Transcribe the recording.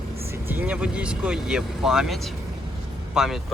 Сидіння водійського, є пам'ять. Пам'ять.